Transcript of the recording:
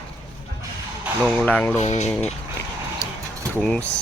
ลงลังลง ถุง